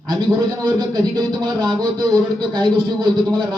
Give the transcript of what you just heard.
आम्ही गुरुजन वर्ग कधी कधी तुम्हाला रागवतो, ओरडतो, काही गोष्टी बोलतो तुम्हाला.